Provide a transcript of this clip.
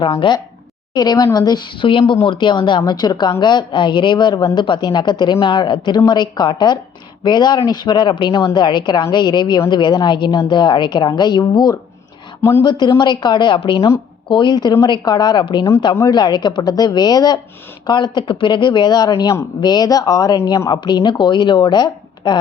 இறைவன் வந்து சுயம்பு மூர்த்தியாக வந்து அமைச்சிருக்காங்க. இறைவர் வந்து பார்த்தீங்கன்னாக்கா திருமறைக்காட்டர், வேதாரண்யேஸ்வரர் அப்படின்னு வந்து அழைக்கிறாங்க. இறைவியை வந்து வேதநாயகின்னு வந்து அழைக்கிறாங்க. இவ்வூர் முன்பு திருமறைக்காடு அப்படின்னும் கோயில் திருமறைக்காடார் அப்படின்னும் தமிழில் அழைக்கப்பட்டது. வேத காலத்துக்கு பிறகு வேதாரண்யம், வேத ஆரண்யம் அப்படின்னு கோயிலோட